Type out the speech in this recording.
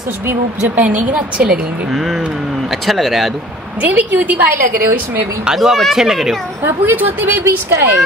कुछ भी वो जब पहनेगी ना अच्छे लगेंगे। अच्छा लग रहा है आदू। जी भी क्यूटी पाई लग रहे हो इसमें भी। आदू आप अच्छे लग रहे हो। बाबू ये छोटे बेबीज का है।